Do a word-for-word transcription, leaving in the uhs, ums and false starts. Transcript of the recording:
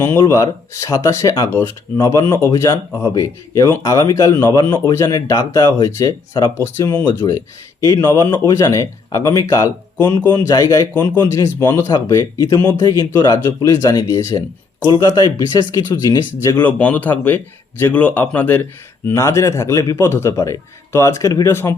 মঙ্গলবার সাতাশে আগস্ট নবান্ন অভিযান হবে এবং আগামীকাল নবান্ন অভিযানের ডাক দেওয়া হয়েছে সারা পশ্চিমবঙ্গ জুড়ে। এই নবান্ন অভিযানে আগামীকাল কোন কোন জায়গায় কোন কোন জিনিস বন্ধ থাকবে, ইতিমধ্যেই কিন্তু রাজ্য পুলিশ জানিয়ে দিয়েছেন। কলকাতায় বিশেষ কিছু জিনিস যেগুলো বন্ধ থাকবে, যেগুলো আপনাদের না জেনে থাকলে বিপদ হতে পারে। তো আজকের ভিডিও।